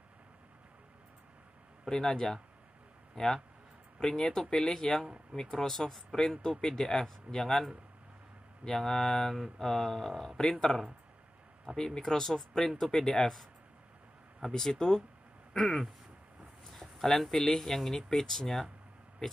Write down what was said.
Print aja ya. Printnya itu pilih yang Microsoft Print to PDF, jangan printer, tapi Microsoft Print to PDF. Habis itu kalian pilih yang ini page-nya. Page.